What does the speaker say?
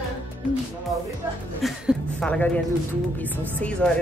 Fala, galerinha do YouTube, são 6 horas.